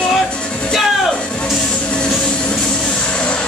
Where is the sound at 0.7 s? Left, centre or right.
Centre.